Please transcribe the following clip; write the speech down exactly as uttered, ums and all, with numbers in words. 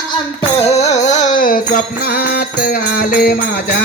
अंत, स्वप्नात आले माझ्या.